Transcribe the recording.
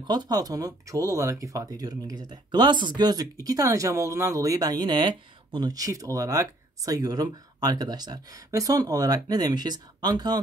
Kot paltomu çoğul olarak ifade ediyorum İngilizce'de. Glasses, gözlük, iki tane cam olduğundan dolayı ben yine bunu çift olarak sayıyorum arkadaşlar. Ve son olarak ne demişiz?